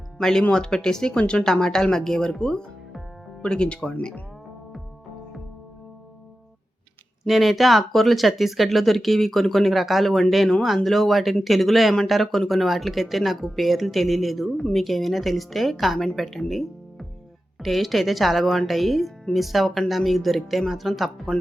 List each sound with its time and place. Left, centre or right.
0.2 s speech: centre
7.3 s speech: centre